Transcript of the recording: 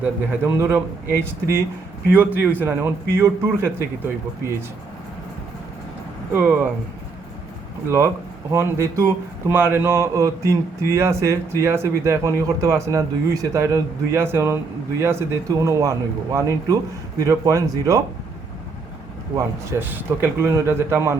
দেখাই। যেমন ধরো H3PO3 হয়েছে না, এখন PO2-র ক্ষেত্রে কি হইব? পিএইচ ও লগ। এখন যেহেতু তোমার এন তিন থ্রি আছে, থ্রি আছে বিধায় এখন ইয়ে করতে পারছে না, দুই হইছে, তাই দুই আছে, দুই আছে যেহেতু এখন ওয়ান হইব, 1 into 0.01, শেষ। তো ক্যালকুলেশন এটা যেটা মান।